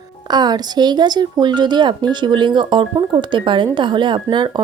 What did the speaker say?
আর সেই গাছের ফুল যদি আপনি শিবলিঙ্গে অর্পণ করতে পারেন তাহলে আপনার